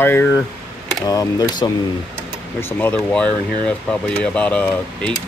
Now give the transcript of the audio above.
Wire. There's some other wire in here. That's probably about a 8